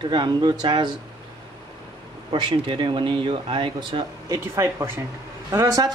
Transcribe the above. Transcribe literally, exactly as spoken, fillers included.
र हाम्रो charge percent हेऱ्यौँ भने यो आएको छ eighty five percent. र साथी।